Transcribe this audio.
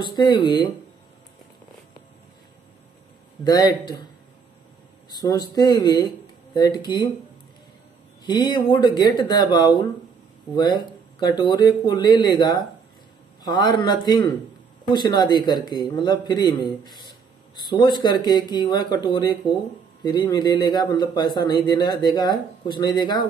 सोचते हुए दैट, सोचते हुए दैट की he would get the bowl, वह कटोरे को ले लेगा, फॉर नथिंग, कुछ ना दे करके, मतलब फ्री में, सोच करके कि वह कटोरे को फ्री में ले लेगा, मतलब पैसा नहीं देना देगा, कुछ नहीं देगा।